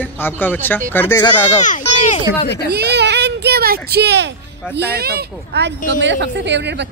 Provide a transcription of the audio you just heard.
आपका बच्चा कर देगा राघव। ये है इनके बच्चे, पता है सबको। तो मेरा सबसे फेवरेट।